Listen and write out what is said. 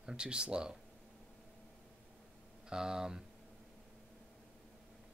I'm too slow.